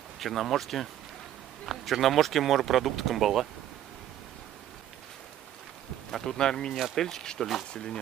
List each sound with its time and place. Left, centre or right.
0.2 s speech: centre
6.2 s speech: centre
7.7 s speech: left